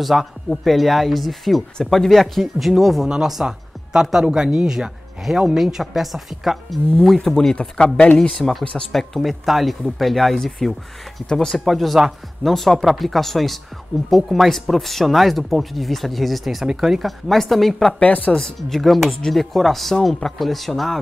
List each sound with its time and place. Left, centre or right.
0.0 s speech: centre
7.2 s speech: centre
7.5 s speech: left
8.9 s speech: centre
17.3 s speech: centre
18.0 s speech: left
18.4 s speech: centre